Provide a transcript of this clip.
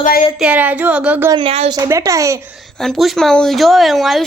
Guys, અત્યારે આ જો ગગન ને આયુષ બેઠા છે અને પુષ્પા હું જોવે, હું આયુષ.